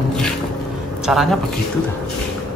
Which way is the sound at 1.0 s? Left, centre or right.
Centre.